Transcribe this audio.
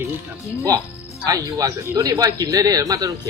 บ่ ไอ้อยู่ว่าตัวนี้บ่ให้กินเลยเด้ มาแตะหนองเขีย